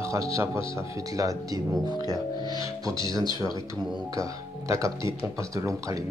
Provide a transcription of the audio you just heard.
Ça fait de la D, mon frère. Pour 10 ans, je avec tout mon gars. T'as capté, on passe de l'ombre à.